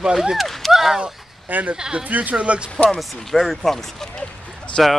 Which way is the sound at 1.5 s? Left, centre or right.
Right.